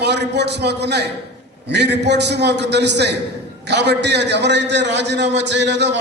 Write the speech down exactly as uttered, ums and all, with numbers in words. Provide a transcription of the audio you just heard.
మా రిపోర్ట్స్ మాకున్నాయి, మీ రిపోర్ట్స్ మాకు తెలుస్తాయి. కాబట్టి అది ఎవరైతే రాజీనామా చేయలేదో.